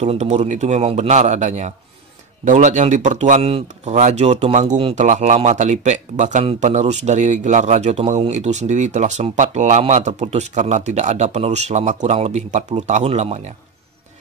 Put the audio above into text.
Turun-temurun itu memang benar adanya. Daulat yang di-Pertuan Rajo Tumanggung telah lama talipek, bahkan penerus dari gelar Rajo Tumanggung itu sendiri telah sempat lama terputus karena tidak ada penerus selama kurang lebih 40 tahun lamanya.